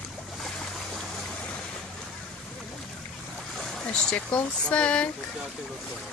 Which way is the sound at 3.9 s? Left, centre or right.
Centre.